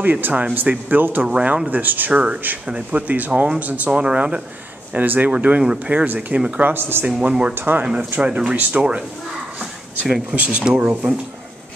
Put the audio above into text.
Soviet times, they built around this church and they put these homes and so on around it. And as they were doing repairs, they came across this thing one more time and have tried to restore it. See if I can push this door open.